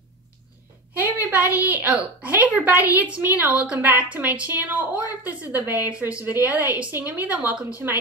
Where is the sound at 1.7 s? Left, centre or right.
Right.